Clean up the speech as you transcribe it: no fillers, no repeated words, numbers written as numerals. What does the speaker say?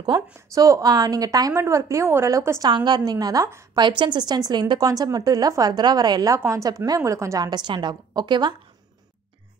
இருக்கும். ஸோ நீங்கள் time and ஒர்க்லேயும் ஓரளவுக்கு ஸ்ட்ராங்காக இருந்தீங்கன்னா தான் பைப்ஸ் அண்ட் சிஸ்டம்ஸில் இந்த கான்செப்ட் மட்டும் இல்லை, ஃபர்தராக வர எல்லா கான்செப்ட்டுமே உங்களுக்கு கொஞ்சம் அண்டர்ஸ்டாண்ட் ஆகும். ஓகேவா?